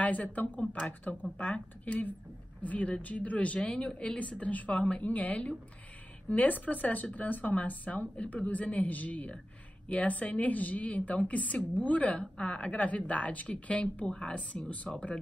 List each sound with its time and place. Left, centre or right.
0.0 s a woman's voice: left
4.7 s a woman's voice: left
12.1 s a woman's voice: left
14.0 s a woman's voice: left
14.5 s a woman's voice: left